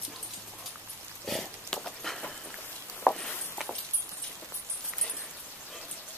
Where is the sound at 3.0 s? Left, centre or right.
Centre.